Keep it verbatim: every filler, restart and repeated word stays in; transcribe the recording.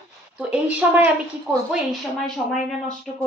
তো এই সময় আমি কি করব, এই সময় সময় না নষ্ট করে।